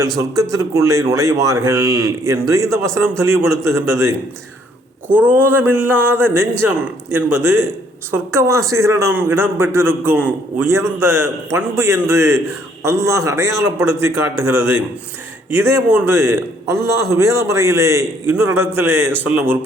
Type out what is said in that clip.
சொர்க்கத்திற்குள்ளே நுழைவார்கள் என்று இந்த வசனம் தெளிவுபடுத்துகின்றது. குரோதமில்லாத நெஞ்சம் என்பது சொர்க்கவாசிகளிடம் இடம்பெற்றிருக்கும் உயர்ந்த பண்பு என்று அல்லாஹ் அடையாளப்படுத்தி காட்டுகிறது. இதே போன்று அல்லாஹ் வேதமுறையிலே இன்னொரு இடத்திலே சொல்ல.